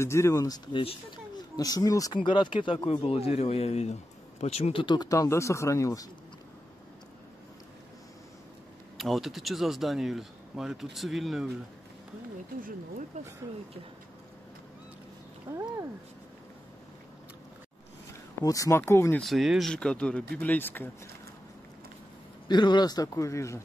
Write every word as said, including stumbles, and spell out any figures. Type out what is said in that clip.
Дерево настоящее. На Шумиловском городке такое было дерево, я видел. Почему-то только там, да, сохранилось? А вот это что за здание, Юля? Смотри, тут цивильное уже. Ну, это уже новые постройки. А-а-а. Вот смоковница есть же, которая библейская. Первый раз такое вижу.